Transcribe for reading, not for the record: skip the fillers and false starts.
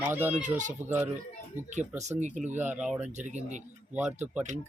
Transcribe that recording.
Madanu Joseph గారు ముఖ్య ప్రసంగికులుగా రావడం జరిగింది. వారితో పాటు ఇంకా.